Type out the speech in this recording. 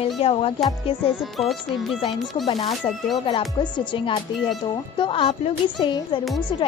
मिल गया होगा कि आप किस ऐसे puff sleeve designs को बना सकते हो अगर आपको स्टिचिंग आती है तो। आप लोग इसे ज़रूर से ट्राई।